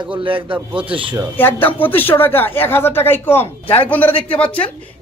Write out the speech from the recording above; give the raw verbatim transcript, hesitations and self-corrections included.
করলে একদম পঁচিশশো। একদম পঁচিশশো টাকা, এক হাজার টাকাই কম। যাই হোক বন্ধুরা, দেখতে পাচ্ছেন।